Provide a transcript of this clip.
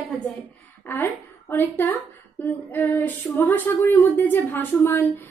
দেখা যায়। আর অনেকটা মহাসাগরের মধ্যে যে ভাসমান।